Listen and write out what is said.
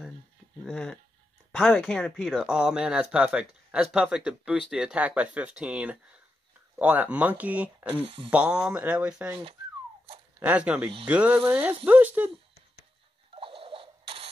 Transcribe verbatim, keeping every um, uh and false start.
That. Pirate Canopeta. Oh man, that's perfect. That's perfect to boost the attack by fifteen. All that monkey and bomb and everything. That's gonna be good when it's boosted.